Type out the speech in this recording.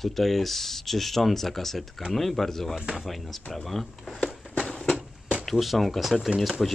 Tutaj jest czyszcząca kasetka, no i bardzo ładna, fajna sprawa. Tu są kasety, nie spodziewałem.